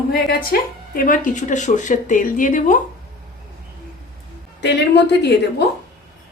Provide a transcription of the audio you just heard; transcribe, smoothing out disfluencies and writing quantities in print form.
হয়ে গেছে। এবার কিছুটা সর্ষের তেল দিয়ে দেব। তেলের মধ্যে দিয়ে দেব।